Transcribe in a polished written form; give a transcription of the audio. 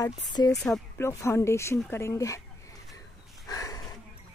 आज से सब लोग फाउंडेशन करेंगे।